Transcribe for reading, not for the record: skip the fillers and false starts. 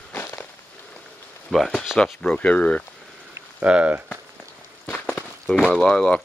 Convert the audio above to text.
But stuff's broke everywhere. Look at my lilac.